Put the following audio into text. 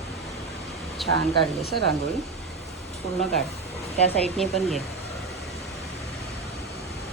छान काढली सर रांगोळी, पूर्ण काढ, त्या साईडने पण घे.